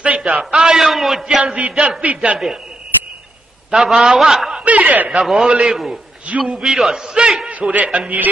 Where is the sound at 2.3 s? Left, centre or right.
Centre.